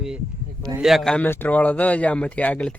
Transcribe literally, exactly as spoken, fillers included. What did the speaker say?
એક આમેસ્ટર વાળો તો જ આમાંથી આગળથી.